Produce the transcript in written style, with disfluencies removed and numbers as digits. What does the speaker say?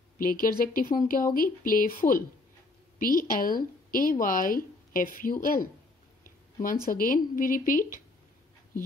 Play की adjective form क्या होगी? Playful, PLAYFUL। Once again we repeat.